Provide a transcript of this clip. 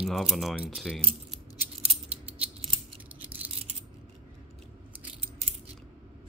Another 19.